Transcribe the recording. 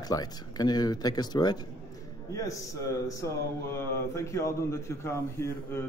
Light. Can you take us through it? Yes, so thank you, Audun, that you come here.